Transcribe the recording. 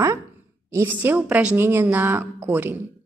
И все упражнения на корень.